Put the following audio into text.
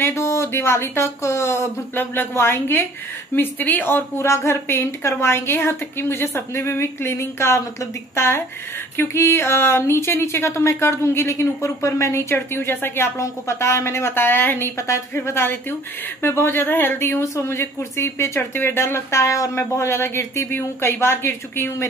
तो दिवाली तक मतलब लगवाएंगे मिस्त्री और पूरा घर पेंट करवाएंगे। यहाँ तक कि मुझे सपने में भी क्लीनिंग का मतलब दिखता है, क्योंकि नीचे नीचे का तो मैं कर दूंगी लेकिन ऊपर ऊपर मैं नहीं चढ़ती हूँ। जैसा कि आप लोगों को पता है, मैंने बताया है, नहीं पता है तो फिर बता देती हूँ। मैं बहुत ज़्यादा हेल्दी हूँ, सो मुझे कुर्सी पे चढ़ते हुए डर लगता है और मैं बहुत ज़्यादा गिरती भी हूँ, कई बार गिर चुकी हूँ।